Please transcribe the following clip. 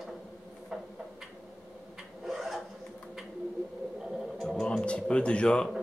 On va voir un petit peu déjà.